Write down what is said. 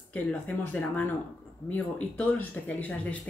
Que lo hacemos de la mano conmigo y todos los especialistas de este